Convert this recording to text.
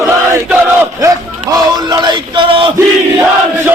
লড়াই করো, এক হও, লড়াই করো। জিয়ার।